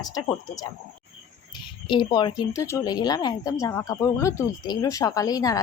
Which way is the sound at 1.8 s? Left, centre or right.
Centre.